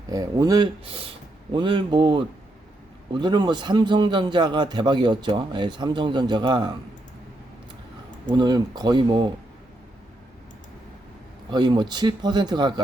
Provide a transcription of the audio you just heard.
예, 오늘은 뭐 삼성전자가 대박이었죠. 예, 삼성전자가 오늘 거의 뭐 7% 가까이.